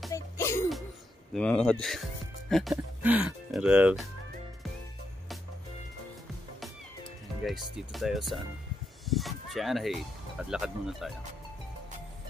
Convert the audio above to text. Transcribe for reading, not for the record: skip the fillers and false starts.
Di ba? Grabe. Ayan guys, dito tayo sa ano, Shanghai. Lakad-lakad muna tayo.